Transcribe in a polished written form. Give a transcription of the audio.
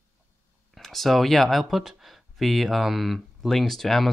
So yeah, I'll put the links to Amazon.